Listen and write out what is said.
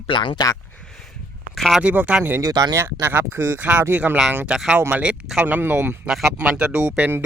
หลังจาก ข้าวที่พวกท่านเห็นอยู่ตอนนี้นะครับ คือข้าวที่กำลังจะเข้าเมล็ดเข้าน้ำนมนะครับ มันจะดูเป็น